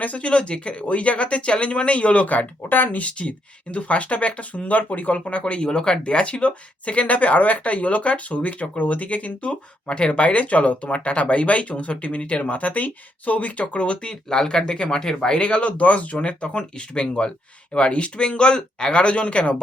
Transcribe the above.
এসেছিল, যে ওই জায়গাতে চ্যালেঞ্জ মানে ইয়েলো কার্ড, ওটা নিশ্চিত। কিন্তু ফার্স্ট হাফে একটা সুন্দর পরিকল্পনা করে ইয়েলো কার্ড দেওয়া ছিল। সেকেন্ড হাফে আরও একটা ইয়েলো কার্ড, সৌভিক চক্রবর্তীকে কিন্তু মাঠের বাইরে, চলো তোমার tata bye bye. 64 মিনিটের মাথাতেই সৌভিক চক্রবর্তী লাল কার্ড দেখে মাঠের বাইরে গেল। 10 জনের তখন ইস্টবেঙ্গল। এবার ইস্টবেঙ্গল 11 জন কেন,